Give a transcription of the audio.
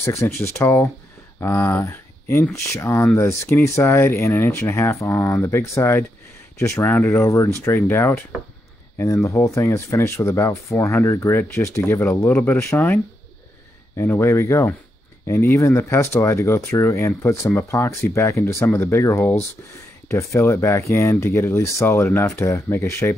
6 inches tall, inch on the skinny side and an inch and a half on the big side, just rounded over and straightened out. And then the whole thing is finished with about 400 grit just to give it a little bit of shine. And away we go. And even the pestle, I had to go through and put some epoxy back into some of the bigger holes to fill it back in to get it at least solid enough to make a shape.